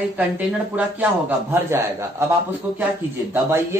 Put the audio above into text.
Container पूरा क्या होगा, भर जाएगा। अब आप उसको क्या कीजिए, दबाइए।